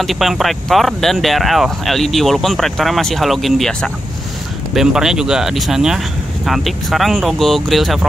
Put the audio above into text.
Tipe yang proyektor dan DRL LED, walaupun proyektornya masih halogen biasa. Bempernya juga desainnya cantik. Sekarang logo grill Chevrolet.